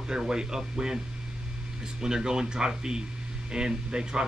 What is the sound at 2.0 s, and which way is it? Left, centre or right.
Speech, centre.